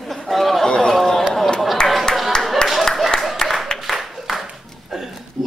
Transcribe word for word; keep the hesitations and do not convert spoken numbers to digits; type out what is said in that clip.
Oh.